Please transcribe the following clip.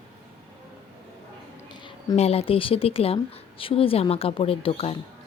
মেলাতে এসে দেখলাম শুধু জামা কাপড়ের দোকান।